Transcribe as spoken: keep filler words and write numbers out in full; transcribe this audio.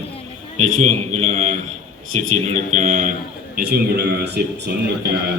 ในช่วงเวลา สิบสี่นาฬิกาในช่วงเวลา สิบสองนาฬิกา